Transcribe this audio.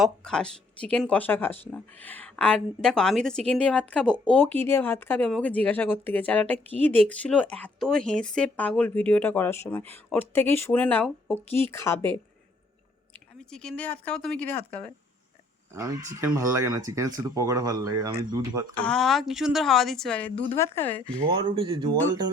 খাস, চিকেন কষা খাস না। আর দেখো, আমি তো চিকেন দিয়ে ভাত খাবো, ও কী দিয়ে ভাত খাবে আমি ওকে জিজ্ঞাসা করতে গেছি। আর ওটা কী দেখছিলো, এত হেসে পাগল ভিডিওটা করার সময়। ওর থেকেই শুনে নাও ও কী খাবে। আমি চিকেন দিয়ে ভাত খাবো, তুমি কী দিয়ে ভাত খাবে? আমি চিকেন ভাল লাগে না, চিকেন শুধু পকোড়া ভাল লাগে। আমি দুধ ভাত খাবো। কি সুন্দর হাওয়া দিচ্ছে বাইরে। দুধ ভাত খাবে? ঝড় উঠেছে, জলটা।